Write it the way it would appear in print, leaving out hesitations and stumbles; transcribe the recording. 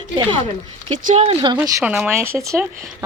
কিচ্ছু হবে না, আমার সোনামা এসেছে।